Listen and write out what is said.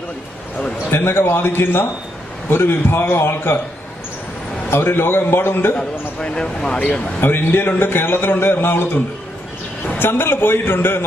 എന്നൊക്കെ വാദിക്കുന്ന ഒരു വിഭാഗം ആൾക്കാർ, അവർ ലോകമെമ്പാടുമുണ്ട്, അവർ ഇന്ത്യയിലുണ്ട്, കേരളത്തിലുണ്ട്, എറണാകുളത്തുണ്ട്. ചന്ദ്രനിൽ പോയിട്ടുണ്ട്.